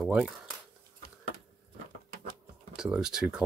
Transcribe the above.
Away to those two.